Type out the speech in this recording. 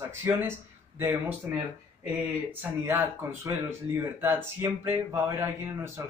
Acciones debemos tener sanidad, consuelo, libertad. Siempre va a haber alguien en nuestro